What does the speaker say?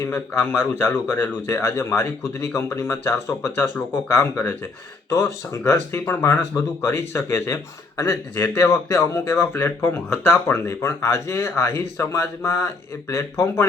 મેં કામ મારું ચાલુ કરેલું છે. આજે મારી ખુદની કંપનીમાં 450 લોકો કામ કરે છે. તો સંઘર્ષથી પણ માણસ બધું કરી જ શકે છે. અને જે તે વખતે અમુક એવા પ્લેટફોર્મ હતા પણ નહીં, પણ આજે આહિર સમાજમાં એ પ્લેટફોર્મ પણ.